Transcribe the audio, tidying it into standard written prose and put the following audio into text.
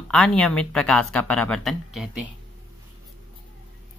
अनियमित प्रकाश का परावर्तन कहते हैं।